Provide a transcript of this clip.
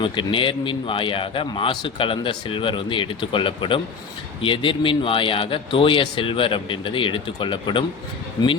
நமக்கு நேர்மின் வாயாக மாசு கலந்த சில்வர் வந்து எடுத்துக்கொள்ளப்படும். எதிர்மின் வாயாக தூய சில்வர் அப்படின்றது எடுத்துக்கொள்ளப்படும். மின்.